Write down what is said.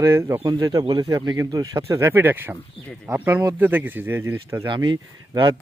যখন যেটা বলেছি আপনি কিন্তু সাথে র্যাপিড অ্যাকশন। জি জি। আপনার মধ্যে দেখেছি যে এই জিনিসটা, যে আমি রাত